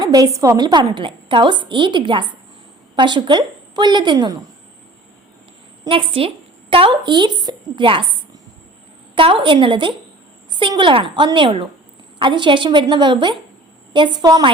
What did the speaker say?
Base ഫോമിൽ പറഞ്ഞിട്ടുള്ളത്. Cows eat grass. പശുക്കൾ പുല്ല് തിന്നുന്നു. Next, cow eats grass. Cow എന്നുള്ളത് സിംഗുലറാണ്, ഒന്നേ ഉള്ളൂ. അതിനുശേഷം വരുന്ന verb S form.